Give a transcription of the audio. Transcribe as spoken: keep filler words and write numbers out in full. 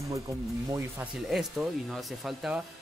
Muy, muy fácil esto y no hace falta.